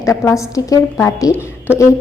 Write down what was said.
একটা প্লাস্টিকের বাটি। তো এই